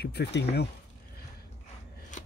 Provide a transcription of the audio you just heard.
Should 15 mil.